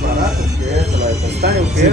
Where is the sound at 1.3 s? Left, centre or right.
Right.